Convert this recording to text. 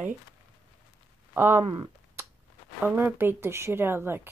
I'm gonna beat the shit out of that.